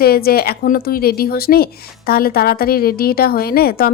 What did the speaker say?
যে এখনও তুই রেডি হোসনি, তাহলে তাড়াতাড়ি রেডিটা হয়ে নে। তো।